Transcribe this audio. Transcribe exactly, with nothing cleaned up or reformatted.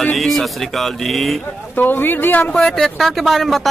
जी, सत श्री अकाल जी। तो वीर जी, हमको ये ट्रैक्टर के बारे में बता।